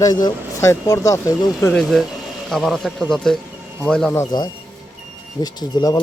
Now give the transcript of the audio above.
এই যে সাইড পর্দা আছে, এই যে উপরের এই যে কাভার আছে একটা, যাতে ময়লা না যায়, বৃষ্টির ধুলাবালি।